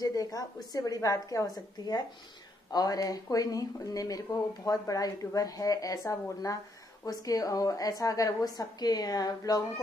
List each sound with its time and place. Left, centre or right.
0.0 s speech: left